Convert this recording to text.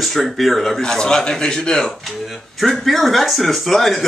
Drink beer. That'd be fun. That's what I think they should do. Yeah. Drink beer with Exodus tonight.